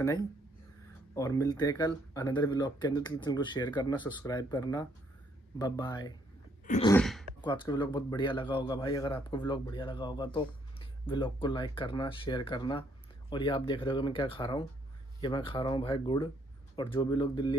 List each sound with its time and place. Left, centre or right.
1.1 s a man's voice: centre
6.6 s sneeze: left
6.9 s speech: centre
7.4 s a man's voice: centre